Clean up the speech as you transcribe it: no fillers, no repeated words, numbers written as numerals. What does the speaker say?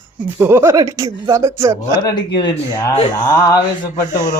போர் அடிக்குது தானே சார். போர் அடிக்குது இல்லையா? நான் ஆவேசப்பட்டு ஒரு.